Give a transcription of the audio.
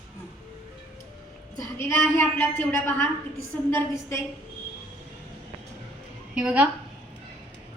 झालेला आहे आपला चिवडा. पहा किती सुंदर दिसतंय. हे बघा.